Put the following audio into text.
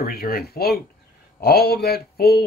Are in float. All of that full